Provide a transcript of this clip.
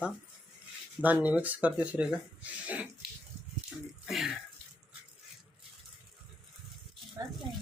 धान्य मिक्स करते सुरेखा.